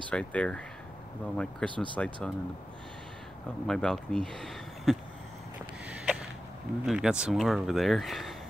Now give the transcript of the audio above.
Right there with all my Christmas lights on and on my balcony. We got some more over there.